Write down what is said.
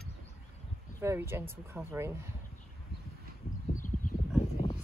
Very gentle covering.